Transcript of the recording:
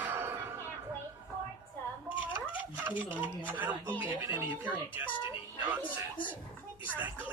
I can't wait for tomorrow. I don't believe in any of your destiny nonsense. Is that clear?